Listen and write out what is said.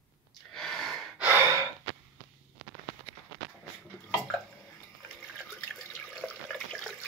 (no speech)